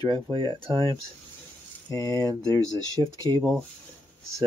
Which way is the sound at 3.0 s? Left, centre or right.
Centre.